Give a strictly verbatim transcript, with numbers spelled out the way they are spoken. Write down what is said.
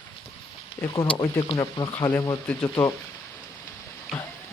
এখন ওই দেখুন আপনার খালের মধ্যে যত।